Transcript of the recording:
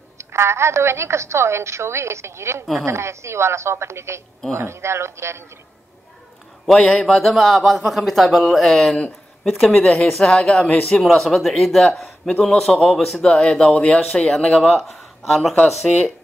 Ha, aada weyn, inkastoo shoowi aysan jirin, haddana heesihii waa lasoo bandhigay oo ciidaha loo diyaarin jiray. Waayahay, maadaama aa baadifan ka mid tahay, bal mid kamid a heesahaaga ama heesihii munaasabadda ciidda mid u noo soo qababa, sida daawadayaasha iyo annagaba aan markaasi.